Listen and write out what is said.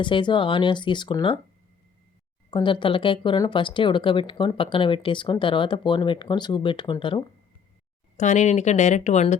Size onions తీసుకున్నా. కొందరు తలకాయ కూరను ఫస్టే ఉడకబెట్టుకొని పక్కన పెట్టేసుకొని తర్వాత పోను పెట్టుకొని సూప్ పెట్టుకుంటారు. కానీ నేను ఇక్కడ డైరెక్ట్ వండు.